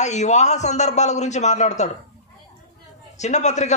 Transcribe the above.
వివాహ సందర్భాల గురించి మాట్లాడతాడు. చిన్న పత్రిక.